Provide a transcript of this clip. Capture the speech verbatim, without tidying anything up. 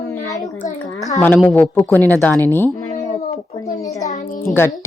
ఉన్నాడు గనుక మనము ఒప్పుకొనిన దానిని మనము ఒప్పుకున్న దానిని గట్టి.